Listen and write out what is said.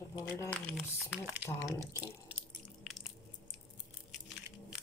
Додаємо сметанки.